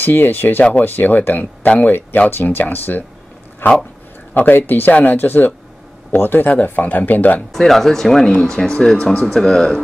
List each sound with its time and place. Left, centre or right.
0.0 s speech: left
7.5 s speech: centre